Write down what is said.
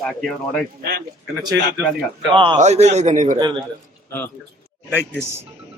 ആക്കിയ റോഡായി. Like this.